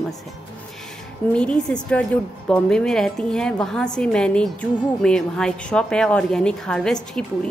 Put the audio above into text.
है। मेरी सिस्टर जो बॉम्बे में रहती हैं, वहाँ से मैंने जुहू में, वहाँ एक शॉप है ऑर्गेनिक हार्वेस्ट की पूरी।